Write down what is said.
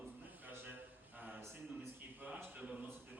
Дзвонив, каже, сильно низький pH, треба вносити.